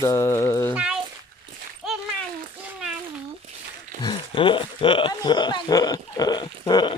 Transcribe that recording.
的。一那你。